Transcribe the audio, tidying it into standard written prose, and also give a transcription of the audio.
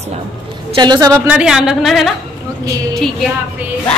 चलो सब अपना ध्यान रखना है ना। ओके ठीक है।